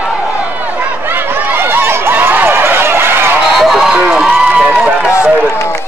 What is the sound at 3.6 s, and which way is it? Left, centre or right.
Run, centre.